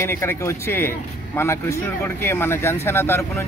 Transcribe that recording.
నేను ఇక్కడికి వచ్చి మన కృష్ణుడి గుడికి మన జనసేన తరపు నుంచి.